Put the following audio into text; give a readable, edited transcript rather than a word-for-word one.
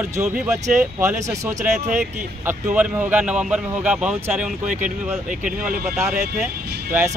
और जो भी बच्चे पहले से सोच रहे थे कि अक्टूबर में होगा, नवंबर में होगा, बहुत सारे उनको एकेडमी वाले बता रहे थे, तो ऐसा।